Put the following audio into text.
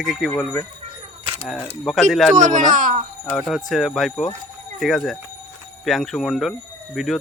কি বলবে, বকা দিলে আর নেবো না। আর ওটা হচ্ছে ভাইপো, ঠিক আছে, প্রিয়াংশু মণ্ডল। ভিডিও।